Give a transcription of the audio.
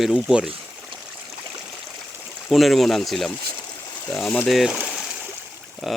এর উপরে 15 মণ আনছিলাম। তা আমাদের।